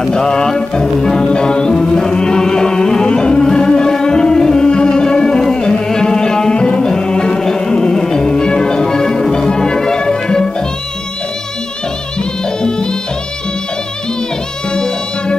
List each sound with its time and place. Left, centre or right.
0.0 s music: centre
14.7 s music: centre